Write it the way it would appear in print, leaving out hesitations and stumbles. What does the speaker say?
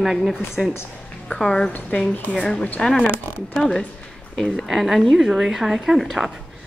Magnificent carved thing here, which I don't know if you can tell this, is an unusually high countertop.